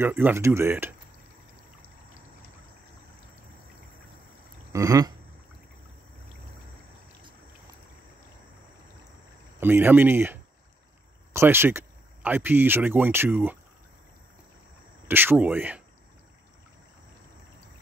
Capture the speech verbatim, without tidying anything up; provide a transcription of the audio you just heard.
You have to do that. Mm-hmm. I mean, how many classic I Ps are they going to destroy?